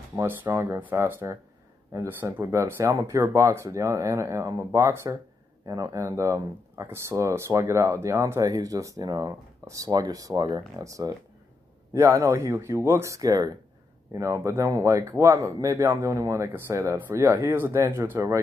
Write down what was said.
Much stronger and faster, and just simply better. See, I'm a pure boxer. I'm a boxer, and I can slug it out. Deontay, he's just, you know, a sluggish slugger. That's it. Yeah, I know he looks scary, you know, but then, like, well, maybe I'm the only one that could say that. For yeah, he is a danger to a